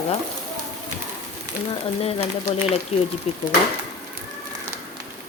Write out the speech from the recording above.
ഒന്ന് നല്ലപോലെ ഇളക്കി യോജിപ്പിക്കുക.